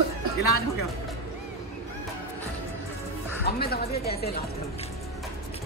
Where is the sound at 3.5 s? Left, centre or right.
Left.